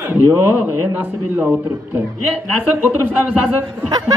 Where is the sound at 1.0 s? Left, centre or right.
Right.